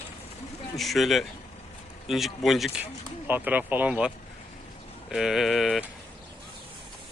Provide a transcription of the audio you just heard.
Şöyle incik boncuk hatıra falan var.